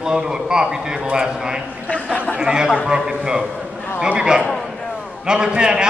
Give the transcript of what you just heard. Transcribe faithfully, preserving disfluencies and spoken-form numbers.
Blow to a coffee table last night, and he has a broken toe. He'll be back. Number ten,